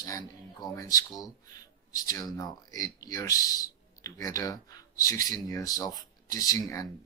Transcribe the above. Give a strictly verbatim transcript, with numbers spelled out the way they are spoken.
And in government school still now eight years, together sixteen years of teaching and.